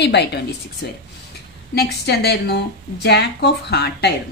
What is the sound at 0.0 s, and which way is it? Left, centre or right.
Speech, left.